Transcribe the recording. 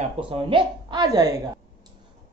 आपको समझ में आ जाएगा।